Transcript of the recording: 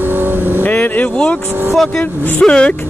And it looks fucking sick.